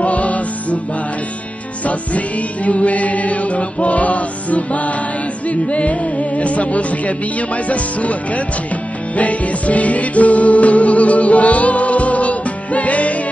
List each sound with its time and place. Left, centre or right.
0.0 s music: left
1.9 s music: left